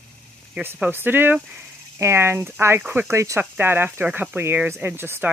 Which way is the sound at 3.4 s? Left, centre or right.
Right.